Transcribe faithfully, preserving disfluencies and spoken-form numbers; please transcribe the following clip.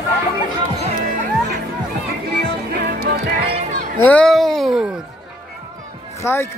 אהוד! חי.